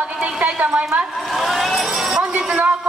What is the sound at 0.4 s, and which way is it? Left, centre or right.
Speech, right.